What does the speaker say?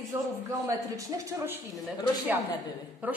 Wzorów geometrycznych czy roślinnych? Roślinne były.